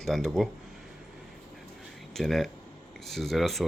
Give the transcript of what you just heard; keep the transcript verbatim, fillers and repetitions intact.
Bu. Gene sizlere sor.